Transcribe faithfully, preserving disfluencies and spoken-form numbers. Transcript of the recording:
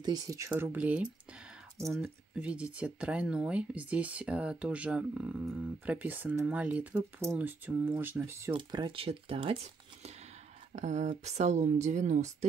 Тысяч рублей. Он, видите, тройной. Здесь э, тоже прописаны молитвы. Полностью можно все прочитать. Э, Псалом девяносто.